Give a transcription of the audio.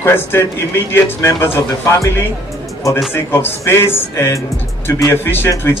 Requested immediate members of the family for the sake of space and to be efficient with.